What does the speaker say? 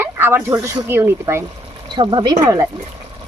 আবার ঝোলটা শুকিয়েও নিতে পারেন, সবভাবেই ভালো লাগবে।